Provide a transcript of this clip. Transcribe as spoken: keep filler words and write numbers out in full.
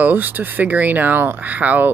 Close to figuring out how.